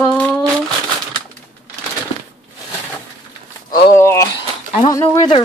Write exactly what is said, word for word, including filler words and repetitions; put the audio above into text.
Oh, I don't know where the